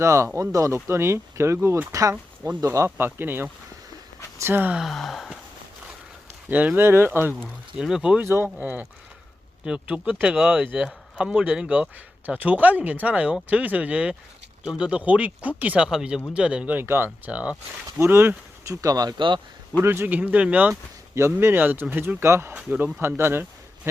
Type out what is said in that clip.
자, 온도가 높더니 결국은 탕 온도가 바뀌네요. 자, 열매를, 아이고, 열매 보이죠? 저 끝에가 이제 함몰 되는 거. 자, 조까지는 괜찮아요. 저기서 이제 좀 더 골이 굳기 시작하면 이제 문제가 되는 거니까. 자, 물을 줄까 말까, 물을 주기 힘들면 옆면이라도 좀 해줄까, 요런 판단을.